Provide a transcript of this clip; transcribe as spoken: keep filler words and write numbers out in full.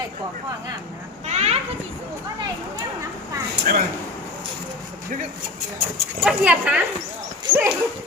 ไอ้กอกข้องามนะ ป้าก็สิสู้ก็ได้เรื่องน้ำปลา ไอ้มัน ว่าเหยียบหาง